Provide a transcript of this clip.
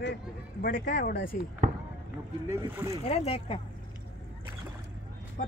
बड़का है ओड़ा सी। नुकीले भी पड़े। अरे देख।